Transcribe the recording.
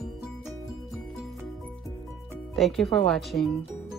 Thank you for watching.